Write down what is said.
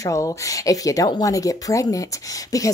If you don't want to get pregnant, because